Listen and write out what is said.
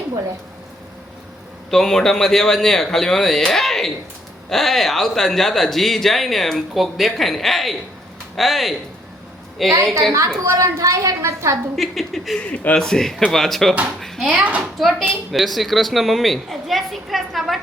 બોલે. તો મોઢામાંથી અવાજ નહીં આવે, ખાલી વાંધો એ એ આવતા ને જાતા જી જાય ને એમ કોક દેખાય ને એ એ એ એ કે માથું ઓલન થાય હે કે નથી થતું? હશે પાછો. હે ચોટી. જય શ્રી કૃષ્ણ મમ્મી. જય શ્રી કૃષ્ણ.